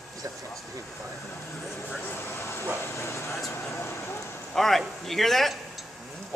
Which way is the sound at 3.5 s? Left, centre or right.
Left.